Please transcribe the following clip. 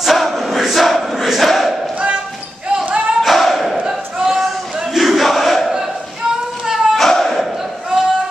7 degrees, 7 degrees, head. Left, your left. Hey. Left, right, left. You got it. Left, your left. Hey. Left, right.